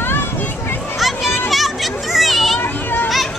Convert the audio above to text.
I'm gonna count to 3, and